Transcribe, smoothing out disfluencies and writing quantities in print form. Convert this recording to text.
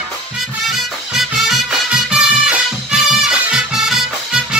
(no speech)